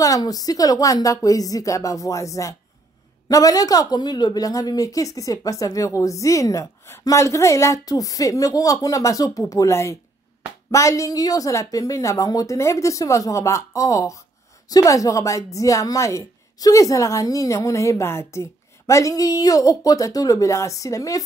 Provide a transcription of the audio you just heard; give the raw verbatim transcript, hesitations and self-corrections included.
Na mosika lokola ndako ezika ya bavoisin. Na bandeki kaka komilobela ngai, mais qu'est-ce qui se passe avec Rosine? Malgré elle a tout fait, mais kokoka kuna bazopupola ye, balingi yo ozala pembeni na bango te. Nayebi te soki bazwaka baor, soki bazwaka badiamant ye, soki ezalaka nini yango nayebaka te. Balingi yo okɔta te, olobelaka Sila, mais.